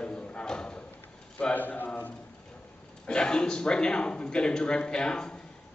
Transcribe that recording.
Low power output. But that means right now we've got a direct path.